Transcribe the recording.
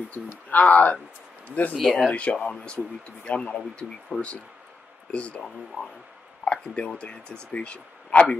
Week to week. This is the only show I mess with week to week. I'm not a week to week person. This is the only one I can deal with the anticipation. I be